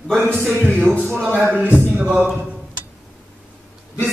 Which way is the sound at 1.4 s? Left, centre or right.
Centre.